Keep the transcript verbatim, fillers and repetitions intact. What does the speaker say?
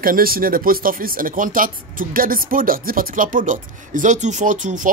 Kaneshie near the post office, and the contact to get this product, this particular product, is zero two four two four.